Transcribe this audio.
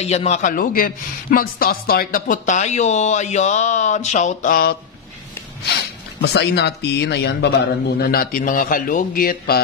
Ayan mga kalugit, mag-start na po tayo. Ayan, shout out. Basahin natin. Ayan, babaran muna natin mga kalugit.